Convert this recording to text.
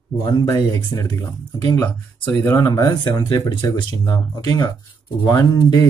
1 by எக்ஸ்னு எடுத்துக்கலாம். ஓகேங்களா? ஸோ இதெல்லாம் நம்ம செவன்த்லேயே படித்த கொஸ்டின் தான். ஓகேங்களா? One day.